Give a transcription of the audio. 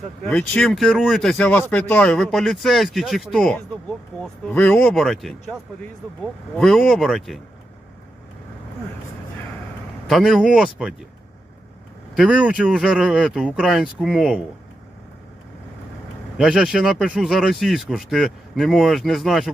Ви чим керуєтесь, я вас питаю? Ви поліцейський чи хто? Переїзду блокпосту. Ви оборотень? Час переїзду блокпосту. Ви оборотень? Та не господі. Ти вивчив уже ету українську мову. Я зараз ще напишу за російську, що ти не можеш, не знаєш.